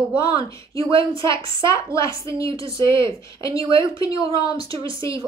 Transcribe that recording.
One, you won't accept less than you deserve, and you open your arms to receive